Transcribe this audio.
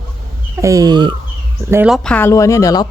ในล็อกพารวยเนี่ยเดี๋ยวเรา